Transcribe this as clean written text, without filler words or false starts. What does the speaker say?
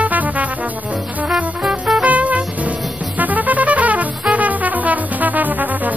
(no speech)